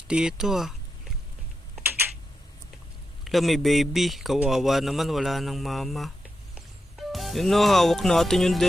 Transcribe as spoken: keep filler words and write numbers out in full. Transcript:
Dito ah. Wala, may baby. Kawawa naman, wala nang mama. Yun no, hawak natin yung.